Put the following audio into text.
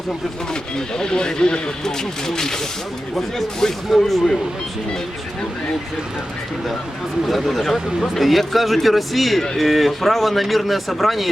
Представників, ви консультуєтеся. У вас є письмові вимоги? Як кажуть у Росії, право на мирное собрание.